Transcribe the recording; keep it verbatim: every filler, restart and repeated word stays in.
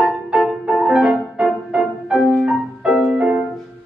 (no speech)